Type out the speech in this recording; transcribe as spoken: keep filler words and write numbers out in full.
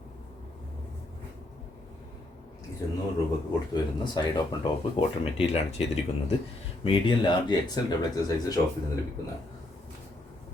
ഇരുന്നൂറ് രൂപക്ക് കൊടുത്തു വരുന്ന side open top cotton മെറ്റീരിയലാണ് ചെയ്തിരിക്കുന്നത്. Medium, large, X L, double X L size ഷോപ്പിൽ നിന്ന് ലഭിക്കുന്നതാണ്.